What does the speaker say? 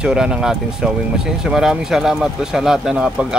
Tsura ng ating sewing machine. So maraming salamat po sa lahat na nakapag